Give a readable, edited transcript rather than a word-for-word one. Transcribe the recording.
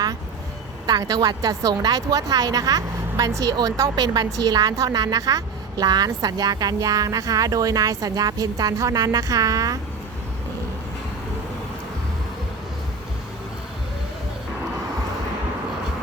ต่างจังหวัดจัดส่งได้ทั่วไทยนะคะ บัญชีโอนต้องเป็นบัญชีร้านเท่านั้นนะคะ ร้านสัญญาการยางนะคะ โดยนายสัญญาเพ็ญจันทร์เท่านั้นนะคะ